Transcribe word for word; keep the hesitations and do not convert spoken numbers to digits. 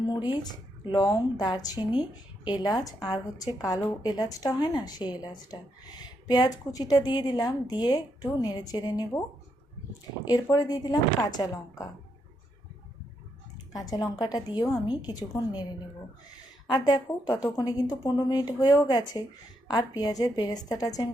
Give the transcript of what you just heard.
মরিচ, লং, দারচিনি, এলাচ আর হচ্ছে কালো এলাচটা হয় না, সেই এলাচটা। পেঁয়াজ কুচিটা দিয়ে দিলাম, দিয়ে একটু নেড়ে চেড়ে নেব। এরপরে দিয়ে দিলাম কাঁচা লঙ্কা। কাঁচা লঙ্কাটা দিয়েও আমি কিছুক্ষণ নেড়ে নেব। আর দেখো ততক্ষণে কিন্তু পনেরো মিনিট হয়েও গেছে। আর পেঁয়াজের বেরেস্তাটা যে আমি